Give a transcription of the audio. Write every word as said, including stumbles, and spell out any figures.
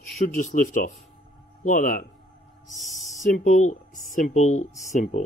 Should just lift off. Like that. Simple, simple, simple.